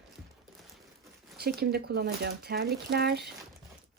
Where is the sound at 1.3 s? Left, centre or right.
Right.